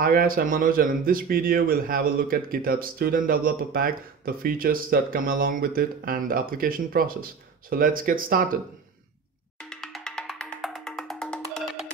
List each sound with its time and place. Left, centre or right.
0.0 s speech: right
9.6 s music: centre